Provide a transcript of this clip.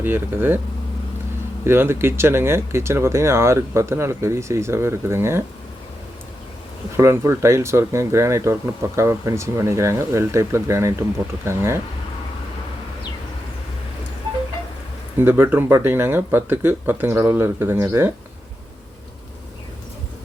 இருக்குது. இது வந்து கிச்சனுங்க. கிச்சனை பார்த்தீங்கன்னா 6க்கு 10 நல்ல பெரிய சைஸாகவே இருக்குதுங்க. Full and full tiles ஒர்க்குங்க, granite ஒர்க்குன்னு பக்காவாக ஃபினிஷிங் பண்ணிக்கிறாங்க. வெல் டைப்பில் கிரானைட்டும் போட்டிருக்காங்க. இந்த பெட்ரூம் பார்த்தீங்கன்னாங்க 10க்கு 10ங்கிற அளவில் இருக்குதுங்க இது.